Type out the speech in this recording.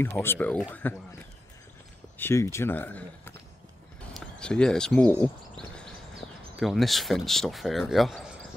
Hospital. Wow. Huge, isn't it? Yeah. So yeah, it's more behind this fenced off area.